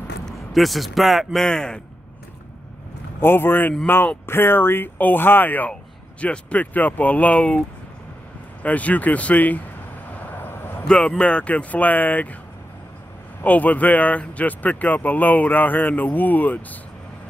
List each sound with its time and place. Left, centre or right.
0.2 s speech: centre
3.2 s speech: left
3.8 s speech: left
4.3 s speech: left
6.2 s speech: left
8.6 s speech: left
10.1 s vehicle: left
10.9 s speech: centre
13.4 s speech: left